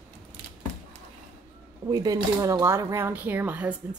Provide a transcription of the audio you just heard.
We've been doing a lot around here. My husband's